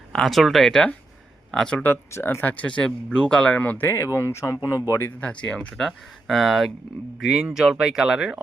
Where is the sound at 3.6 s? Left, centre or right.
Left.